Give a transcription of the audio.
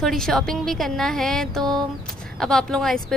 थोड़ी शॉपिंग भी करना है। तो अब आप लोग इस पे।